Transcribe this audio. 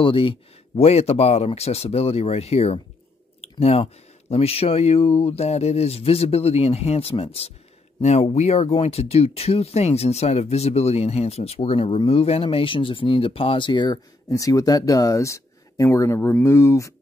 Way at the bottom, accessibility right here. Now, let me show you that it is visibility enhancements. Now, we are going to do two things inside of visibility enhancements. We're going to remove animations if you need to pause here and see what that does. And we're going to remove